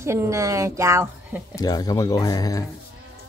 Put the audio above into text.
Xin chào. Dạ, cảm ơn cô ha.